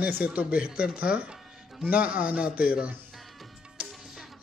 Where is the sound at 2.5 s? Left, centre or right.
Right.